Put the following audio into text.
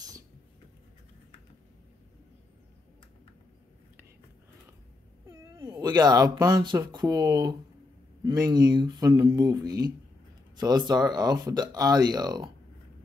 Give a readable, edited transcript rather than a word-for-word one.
We got a bunch of cool menu from the movie. So let's start off with the audio.